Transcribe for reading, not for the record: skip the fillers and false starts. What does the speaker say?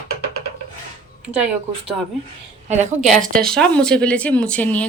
যাই হোক, খুঁজতে হবে। আর দেখো গ্যাসটা সব মুছে ফেলেছি, মুছে নিয়ে।